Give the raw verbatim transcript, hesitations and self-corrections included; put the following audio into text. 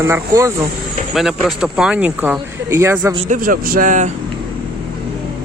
Наркозу, в мене просто паніка. І я завжди вже вже.